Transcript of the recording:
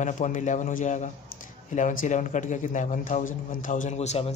Upon में 11 हो जाएगा। 11 से 11 कट गया, कितना है 1000, 1000 को 7।